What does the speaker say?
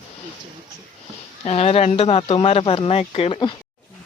അങ്ങനെ രണ്ട് നാത്തൂമാരെ പറഞ്ഞേക്കാണ്.